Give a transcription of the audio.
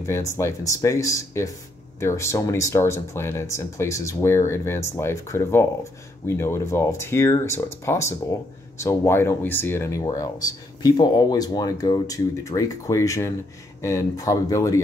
Advanced life in space if there are so many stars and planets and places where advanced life could evolve? We know it evolved here, so it's possible. So why don't we see it anywhere else? People always want to go to the Drake equation and probability.